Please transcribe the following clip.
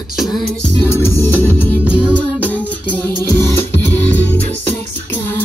Trying to sound clear, me and you were meant to be. Yeah, you're a sexy guy.